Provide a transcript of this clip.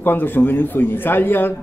Quando sono venuto in Italia.